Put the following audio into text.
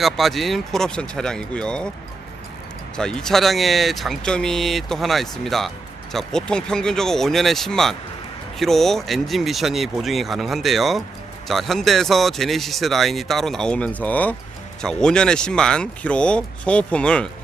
가 빠진 풀옵션 차량이고요. 자, 이 차량의 장점이 또 하나 있습니다. 자, 보통 평균적으로 5년에 10만 키로 엔진 미션이 보증이 가능한데요. 자, 현대에서 제네시스 라인이 따로 나오면서 자, 5년에 10만 키로 소모품을